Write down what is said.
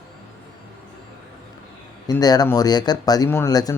இந்த இடம் 1 ஏக்கர் 13 லட்சம்.